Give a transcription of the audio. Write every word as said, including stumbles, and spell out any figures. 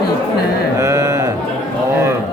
이쁘네. 예. 어.